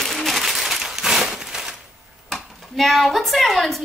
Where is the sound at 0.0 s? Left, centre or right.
Centre.